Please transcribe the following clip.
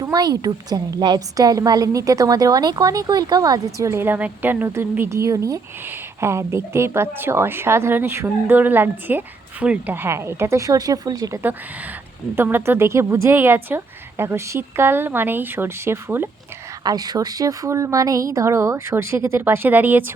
To my YouTube channel lifestyle মালিনীতে তোমাদের অনেক অনেক welcome. আজ চলে এলাম একটা নতুন ভিডিও নিয়ে। হ্যাঁ, দেখতেই পাচ্ছ অসাধারণ সুন্দর লাগছে ফুলটা। হ্যাঁ, এটা তো সর্ষে ফুল, সেটা তো তোমরা তো দেখে বুঝেই গেছো। দেখো, শীতকাল মানেই সর্ষে ফুল, আর সর্ষে ফুল মানেই ধরো সর্ষে ক্ষেতের পাশে দাঁড়িয়েছো।